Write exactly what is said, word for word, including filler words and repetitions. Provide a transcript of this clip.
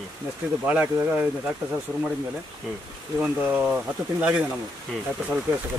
Next ಇದು ಬಾಳೆ ಹಾಕಿದಾಗ ಇದು ಡಾಕ್ಟರ್ ಸರ್ ಶುರು ಮಾಡಿದ ಮೇಲೆ ಈಗ ಒಂದು ಹತ್ತು ತಿಂಗಳಾಗಿದೆ ನಮಗೆ ಡಾಕ್ಟರ್ ಸರ್ ಉಪಯೋಗಿಸಕ್ಕೆ.